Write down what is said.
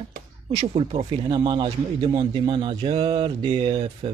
ونشوفوا ال profil هنا management، ي demande des managers des.